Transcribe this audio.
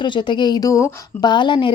ಅದ್ರ ಜೊತೆಗೆ ಇದು ಬಾಲ.